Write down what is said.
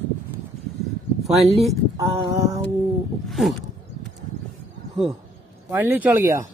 Finally आओ, finally चढ़ गया।